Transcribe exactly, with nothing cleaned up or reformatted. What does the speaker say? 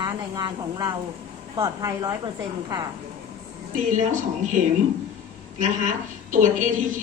ในงานของเราปลอดภัยร้อยเปอร์เซ็นต์ค่ะ ซีนแล้ว สอง เข็ม นะคะ ตรวจ เอ ที